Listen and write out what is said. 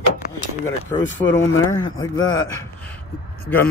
All right, so we got a crow's foot on there like that. Got